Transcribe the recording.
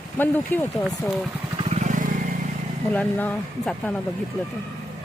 मन दुखी होतं असं मुलांना जाताना बघितलं तर.